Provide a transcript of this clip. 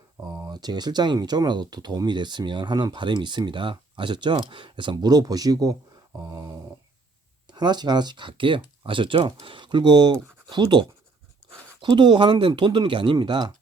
제가 실장님이 조금이라도 더 도움이 됐으면 하는 바람이 있습니다. 아셨죠? 그래서 물어보시고 하나씩 하나씩 갈게요. 아셨죠? 그리고 구독하는 데는 돈 드는 게 아닙니다.